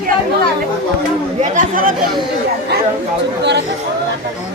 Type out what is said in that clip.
বেটা ছাড়া।